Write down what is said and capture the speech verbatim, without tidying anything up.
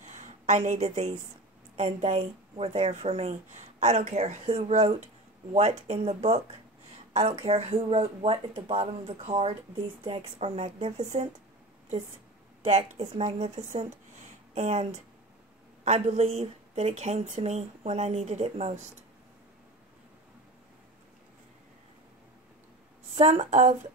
I needed these, and they were there for me. I don't care who wrote what in the book. I don't care who wrote what at the bottom of the card. These decks are magnificent. This deck is magnificent, and I believe that it came to me when I needed it most. Some of